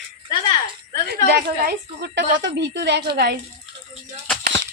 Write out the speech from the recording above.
দাদা, দাদা। দেখো গাইস, কুকুরটা কত ভীতু, দেখো গাইস।